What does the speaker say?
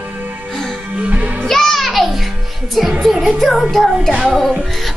Yay! Do, do, do, do, do, do.